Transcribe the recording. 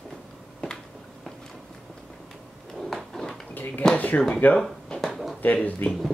Okay guys, here we go. That is the